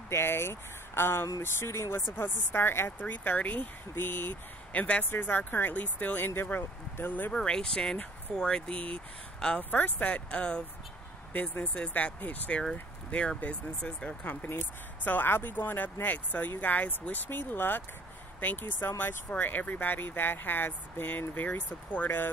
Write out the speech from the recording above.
Day. Shooting was supposed to start at 3:30. The investors are currently still in deliberation for the first set of businesses that pitch their businesses, their companies. So I'll be going up next. So you guys wish me luck. Thank you so much for everybody that has been very supportive.